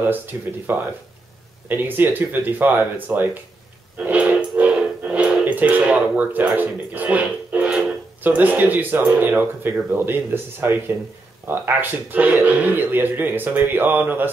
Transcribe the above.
That's 255. And you can see at 255, it's like, it takes a lot of work to actually make it swing. So this gives you some, you know, configurability, and this is how you can actually play it immediately as you're doing it. So maybe, oh no, that's